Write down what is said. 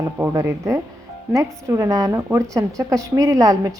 Powder ಇದ್ದು. Next ಕೂಡ ನಾನು 1 ಚಮಚ ಕಾಶ್ಮೀರಿ ಲಾಲ್ ಮಿರ್ಚ್.